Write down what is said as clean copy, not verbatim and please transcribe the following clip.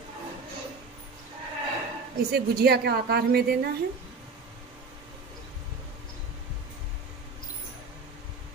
इसे गुजिया के आकार में देना है।